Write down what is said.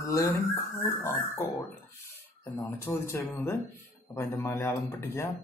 Learning curve are called എന്നാണ് ചോദിച്ചേക്കുന്നത്. അപ്പൊ അതിന്റെ മലയാളം പഠിക്കുക.